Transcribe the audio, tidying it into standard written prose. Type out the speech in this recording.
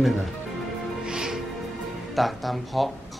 หนึ่งอะ ตากตำเพราะ